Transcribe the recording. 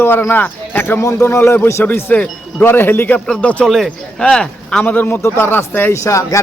পারে না, একটা মন্ত্রণালয়ে বসে রইছে, ডরে হেলিকপ্টার তো চলে। হ্যাঁ, আমাদের মতো তার রাস্তায় আইসা গাড়ি।